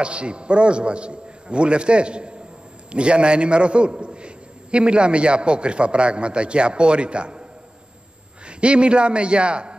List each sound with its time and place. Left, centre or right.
0.0 s a man's voice: right
8.5 s a man's voice: right